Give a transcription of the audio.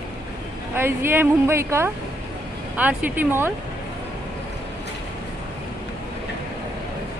Guys ये है मुंबई का RCT mall.